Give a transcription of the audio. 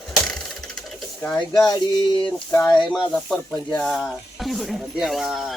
काय गाडी न काय माझा परपंजा, अरे देवा.